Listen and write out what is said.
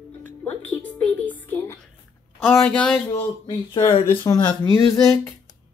What keeps baby's skin? Alright guys, we'll make sure this one has music.